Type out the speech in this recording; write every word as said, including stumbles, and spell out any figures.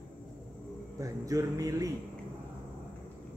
Banjur mili.